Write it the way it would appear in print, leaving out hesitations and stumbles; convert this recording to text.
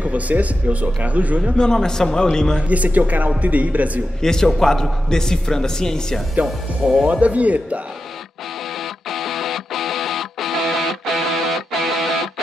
Com vocês? Eu sou o Carlos Júnior. Meu nome é Samuel Lima. E esse aqui é o canal TDI Brasil. Este é o quadro Decifrando a Ciência. Então, roda a vinheta!